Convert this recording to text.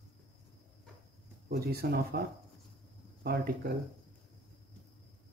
Position of a particle.